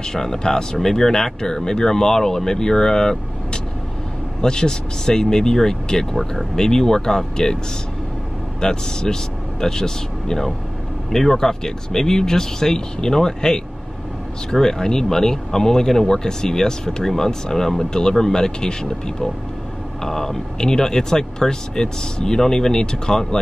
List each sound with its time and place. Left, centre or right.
0.0 s speech: centre
4.4 s speech: left
8.5 s speech: left
17.8 s speech: left
20.0 s speech: centre
20.5 s speech: left